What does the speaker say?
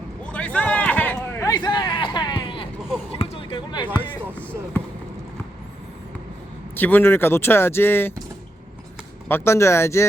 오, nice! Nice! 기분 좋으니까 골라야지. 기분 좋으니까 놓쳐야지. 막 던져야지.